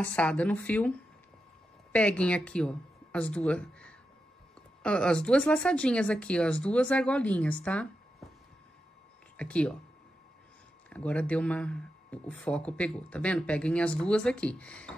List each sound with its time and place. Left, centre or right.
0.0 s speech: centre
7.6 s a sound: centre
9.4 s speech: centre
10.9 s speech: centre